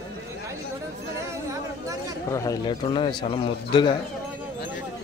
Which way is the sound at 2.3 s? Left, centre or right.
Centre.